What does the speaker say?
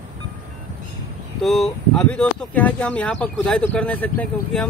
तो अभी दोस्तों क्या है कि हम यहाँ पर खुदाई तो कर नहीं सकते क्योंकि हम